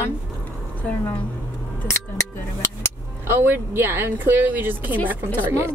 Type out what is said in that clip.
So I don't know if this is going to be good or bad. Oh, we're, yeah, and clearly we just came back from Target.